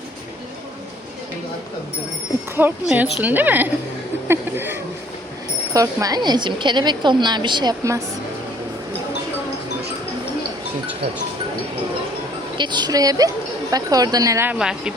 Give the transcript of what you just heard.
Korkmuyorsun değil mi? Korkma anneciğim. Kelebek onlar, bir şey yapmaz. Geç şuraya bir. Bak orada neler var. Bir.